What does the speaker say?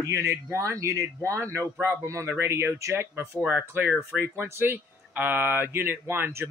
Unit 1, Unit 1, no problem on the radio check before I clear frequency. Unit 1,